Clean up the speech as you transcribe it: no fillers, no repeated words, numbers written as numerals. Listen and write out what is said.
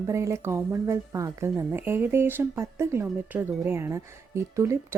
കാൻബറയിലെ Commonwealth പാർക്കിൽ നിന്ന് ഏകദേശം 10 കിലോമീറ്റർ ദൂരെയാണ് ഈ തുലിപ്.